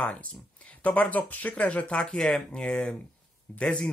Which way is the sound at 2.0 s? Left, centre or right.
Centre.